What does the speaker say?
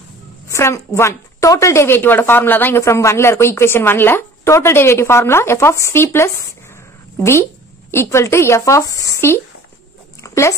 From 1 total டெரிவேட்டிவோட formula தான் இங்க from 1ல இருக்கும். Equation 1ல total derivative formula f of c plus v equal to f of c plus.